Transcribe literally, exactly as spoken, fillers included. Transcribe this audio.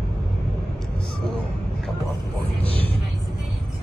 So, couple of points.